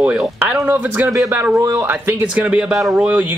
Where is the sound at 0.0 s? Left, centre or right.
Centre.